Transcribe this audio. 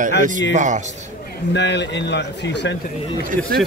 It's vast. Nail it in like a few sentences. It's just.